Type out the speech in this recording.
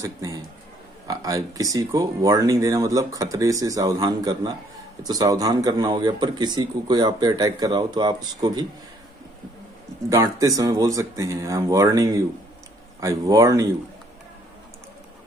सकते हैं। किसी को वार्निंग देना मतलब खतरे से सावधान करना, ये तो सावधान करना हो गया, पर किसी को कोई आप पे अटैक कर रहा हो तो आप उसको भी डांटते समय बोल सकते हैं, I am warning you, I warn you.